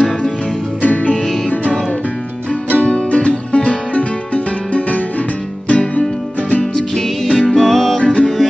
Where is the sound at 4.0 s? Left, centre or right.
Left.